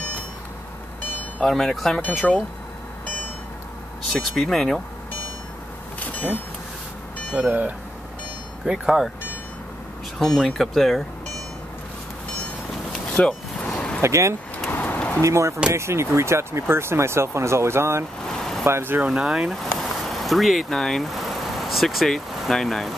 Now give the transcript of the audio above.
Automatic climate control, 6-speed manual. Okay. But great car. There's HomeLink up there. So, again, if you need more information, you can reach out to me personally. My cell phone is always on, 509-389-6899.